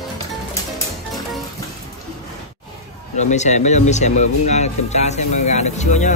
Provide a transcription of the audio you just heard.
Rồi bây giờ mình sẽ mở vung ra kiểm tra xem là gà được chưa nhá.